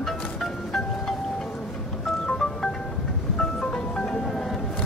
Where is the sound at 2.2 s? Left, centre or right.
Centre.